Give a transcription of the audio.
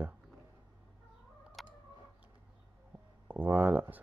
Voilà.